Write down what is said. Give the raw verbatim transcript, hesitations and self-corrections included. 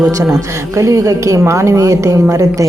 ವಚನ. ಕಲಿಯುಗಕ್ಕೆ ಮಾನವೀಯತೆ ಮರೆತೆ.